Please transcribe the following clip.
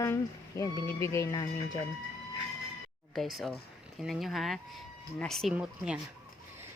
Yan, binibigay namin dyan. Guys, oh. Tingnan nyo ha. Nasimot niya.